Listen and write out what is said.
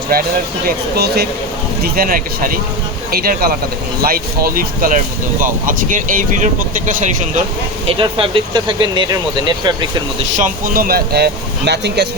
ব্রাইডালের খুবই এক্সক্লুসিভ ডিজাইনের একটা শাড়ি। এইটার কালারটা দেখুন, লাইট অলিভ কালারের মধ্যে। ওয়াও, আজকের এই ভিডিওর প্রত্যেকটা শাড়ি সুন্দর। এটার ফ্যাব্রিক্সটা থাকবে নেটের মধ্যে, নেট ফ্যাব্রিক্সের মধ্যে, সম্পূর্ণ ম্যাচিং।